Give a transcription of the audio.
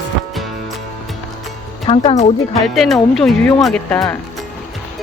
잠깐 어디 갈 때는 엄청 유용하겠다.